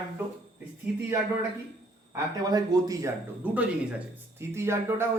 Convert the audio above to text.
স্থিতিজাড্যটা কি? আর একটা বলা হয় গতিজাড্য। দুটো জিনিস আছে। স্থিতিজাড্যটা।